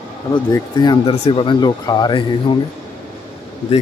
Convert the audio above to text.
चलो देखते हैं अंदर से, पता नहीं लोग खा रहे होंगे। देख।